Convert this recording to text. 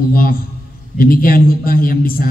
Demikian khutbah yang bisa.